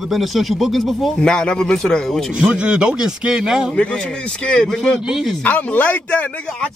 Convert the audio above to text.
Ever been to Central Bookings before? Nah, never been to that. What you don't get scared now. Nigga, what you mean scared? What you mean? I'm like that, nigga. I